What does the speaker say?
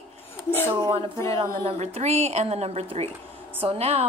So we want to put it on the number 3 and the number 3. So now